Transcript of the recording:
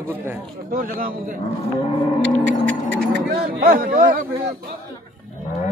कुत्ते।